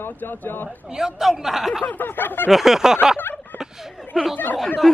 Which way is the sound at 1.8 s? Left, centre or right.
Left.